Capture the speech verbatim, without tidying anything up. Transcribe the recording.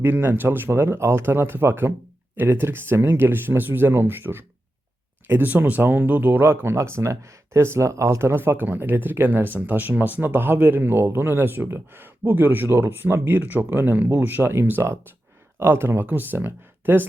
Bilinen çalışmaları alternatif akım elektrik sisteminin geliştirilmesi üzerine olmuştur. Edison'un savunduğu doğru akımın aksine Tesla alternatif akımın elektrik enerjisinin taşınmasında daha verimli olduğunu öne sürdü. Bu görüşü doğrultusunda birçok önemli buluşa imza attı. Alternatif akım sistemi. Tesla.